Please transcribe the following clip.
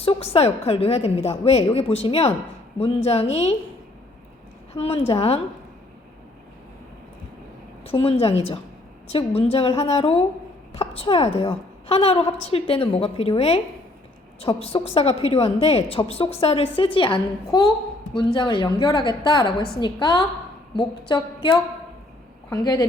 접속사 역할도 해야 됩니다. 왜? 여기 보시면 문장이 한 문장, 두 문장이죠. 즉 문장을 하나로 합쳐야 돼요. 하나로 합칠 때는 뭐가 필요해? 접속사가 필요한데 접속사를 쓰지 않고 문장을 연결하겠다라고 했으니까 목적격 관계대.